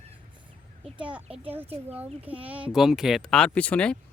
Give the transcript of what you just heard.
এটা হচ্ছে গম ক্ষেত। গম ক্ষেত। আর পিছনে?